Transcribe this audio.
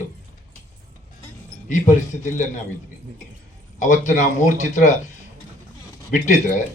ಈ ಪರಿಸ್ಥಿತಿಯಲ್ಲೇ ನಾವಿದ್ವಿ. ಅವತ್ತು ನಾವು ಮೂರು ಚಿತ್ರ ಬಿಟ್ಟಿದ್ರೆ.